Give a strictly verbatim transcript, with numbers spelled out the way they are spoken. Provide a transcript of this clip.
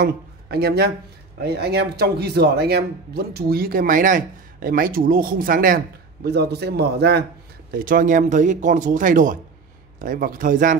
Anh em nhé. Đấy, anh em trong khi sửa anh em vẫn chú ý cái máy này. Đấy, máy chủ lô không sáng đèn. Bây giờ tôi sẽ mở ra để cho anh em thấy cái con số thay đổi. Đấy, và thời gian.